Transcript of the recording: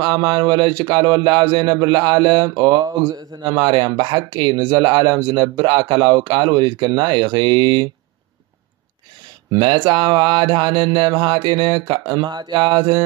አማን ወለድኪ ቃለ ወልደ አብ ዘይነብር ለዓለም። ኦ እግዝእትነ ማርያም፣ ብሓቂ ንዘለዓለም ዝነብር ኣካላዊ ቃል ወሊድክልና ኢኺ። መጽአ ወአድኀነነ እምኃጢአት።